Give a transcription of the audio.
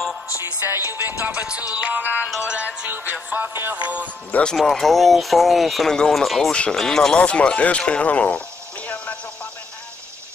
She said you've been gone for too long, I know that you've been fucking hoes. That's my whole phone finna go in the ocean. And then I lost my S Pen. Hold on. Me and Metro poppin'.